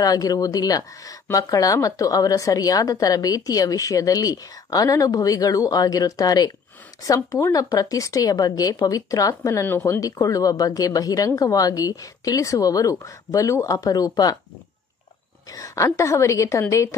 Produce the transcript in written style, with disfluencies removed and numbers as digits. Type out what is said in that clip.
ಆಗಿರುವುದಿಲ್ಲ. ಮಕ್ಕಳ ಮತ್ತು ಅವರ ಸರಿಯಾದ ತರಬೇತಿಯ ವಿಷಯದಲ್ಲಿ ಅನನುಭವಿಗಳೂ ಆಗಿರುತ್ತಾರೆ. ಸಂಪೂರ್ಣ ಪ್ರತಿಷ್ಠೆಯ ಬಗ್ಗೆ, ಪವಿತ್ರಾತ್ಮನನ್ನು ಹೊಂದಿಕೊಳ್ಳುವ ಬಗ್ಗೆ ಬಹಿರಂಗವಾಗಿ ತಿಳಿಸುವವರು ಬಲು ಅಪರೂಪ. ಅಂತಹವರಿಗೆ ತಂದೆ.